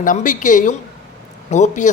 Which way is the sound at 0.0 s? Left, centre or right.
Left.